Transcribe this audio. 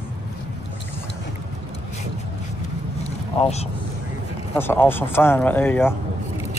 Awesome. That's an awesome find right there, y'all.